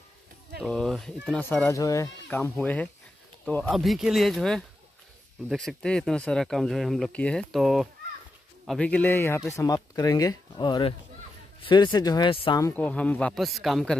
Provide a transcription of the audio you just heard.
तो इतना सारा जो है काम हुए है। तो अभी के लिए जो है देख सकते हैं इतना सारा काम जो है हम लोग किए हैं। तो अभी के लिए यहाँ पे समाप्त करेंगे और फिर से जो है शाम को हम वापस काम करने।